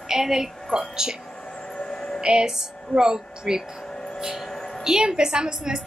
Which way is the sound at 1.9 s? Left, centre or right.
Left.